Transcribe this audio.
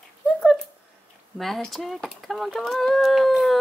Magic. Come on, come on.